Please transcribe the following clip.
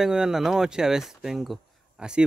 Vengo yo en la noche, a veces vengo así.